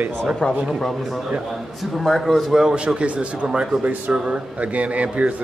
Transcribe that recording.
No problem, no problem, no problem. Yeah. Supermicro as well. We're showcasing the Supermicro-based server. Again, Ampere is